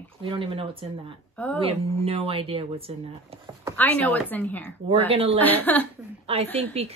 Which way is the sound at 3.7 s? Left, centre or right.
Centre.